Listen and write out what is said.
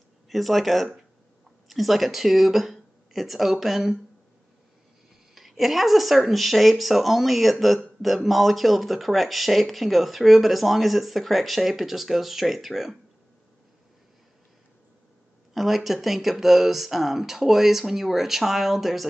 is like a tube. It's open. It has a certain shape, so only the molecule of the correct shape can go through, but as long as it's the correct shape, it just goes straight through. I like to think of those toys when you were a child. There's a